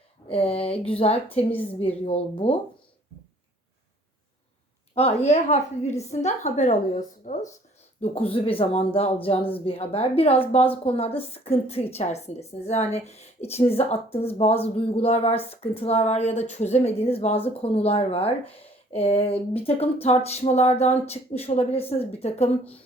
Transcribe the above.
Güzel, temiz bir yol bu. Y harfi birisinden haber alıyorsunuz. 9'u bir zamanda alacağınız bir haber. Biraz bazı konularda sıkıntı içerisindesiniz. Yani içinize attığınız bazı duygular var, sıkıntılar var ya da çözemediğiniz bazı konular var. Bir takım tartışmalardan çıkmış olabilirsiniz. Bir takım